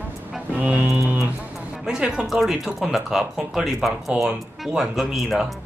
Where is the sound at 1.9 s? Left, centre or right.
Centre.